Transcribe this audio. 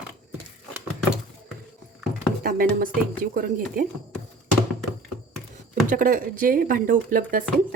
तांब्यानं मस्त एकजीव करून घेते. तुमच्याकडं जे भांडं उपलब्ध असेल.